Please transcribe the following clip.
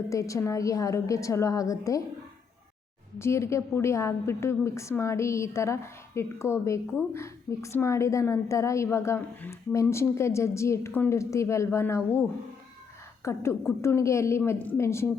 ಚೆನ್ನಾಗಿ ಆರೋಗ್ಯ ಚಲೋ ಆಗುತ್ತೆ. ಜೀರಿಗೆ ಪುಡಿ ಹಾಕಿಬಿಟ್ಟು ಮಿಕ್ಸ್ ಮಾಡಿ ಈ ಥರ ಇಟ್ಕೋಬೇಕು. ಮಿಕ್ಸ್ ಮಾಡಿದ ನಂತರ ಇವಾಗ ಮೆಣಸಿನ್ಕಾಯಿ ಜಜ್ಜಿ ಇಟ್ಕೊಂಡಿರ್ತೀವಲ್ವ ನಾವು, ಕುಟ್ಟುಣಿಗೆಯಲ್ಲಿ ಮೆಣಸಿನ್ಕಾಯಿ.